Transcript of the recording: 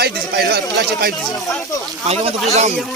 Pipe দিছি, pipe, plastic pipe দিছি, মাইকের মধ্যে পুরো জাম।